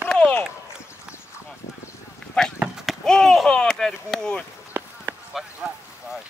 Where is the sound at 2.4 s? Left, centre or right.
Centre.